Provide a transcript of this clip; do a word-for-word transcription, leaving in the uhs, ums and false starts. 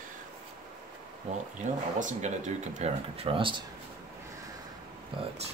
Well, you know, I wasn't gonna do compare and contrast, but